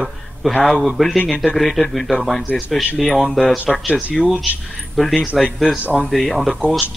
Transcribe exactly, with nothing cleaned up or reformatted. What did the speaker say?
to have building integrated wind turbines, especially on the structures, huge buildings like this on the on the coast.